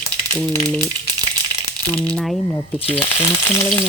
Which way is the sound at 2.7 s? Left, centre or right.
Centre.